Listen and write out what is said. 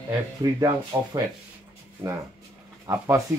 Everyuth Ovet. Nah, apa sih